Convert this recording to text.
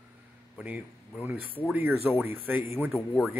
But when he was 40 years old, he went to war again.